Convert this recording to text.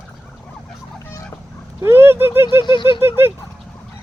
Tik, tik, tik, tik, tik, tik, tik.